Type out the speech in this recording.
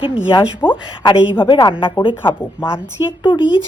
নিয়ে আসবো আর এইভাবে রান্না করে খাবো। মানছি একটু রিচ।